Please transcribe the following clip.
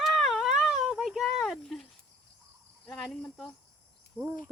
Oh my God! Alanganin man to. Oh.